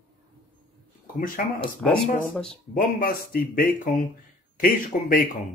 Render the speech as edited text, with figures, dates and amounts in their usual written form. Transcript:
Como chama? As bombas? As bombas. Bombas de bacon, queijo com bacon.